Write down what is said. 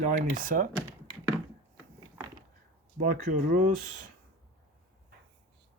Aynıysa bakıyoruz.